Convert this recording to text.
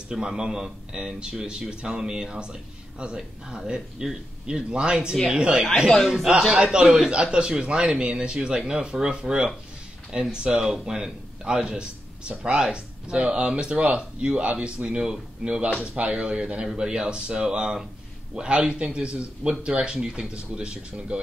Through my mama, and she was telling me, and I was like, nah, that you're lying to me. Like, I thought it was a joke. I thought she was lying to me, and then she was like, no, for real, for real. And so when I was just surprised. So, Mr. Roth, you obviously knew about this probably earlier than everybody else. So, how do you think this is? What direction do you think the school district's going to go?